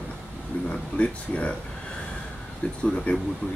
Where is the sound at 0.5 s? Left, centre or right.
Left.